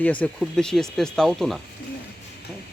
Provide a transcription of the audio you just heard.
আছে, খুব বেশি স্পেস তাও তো না।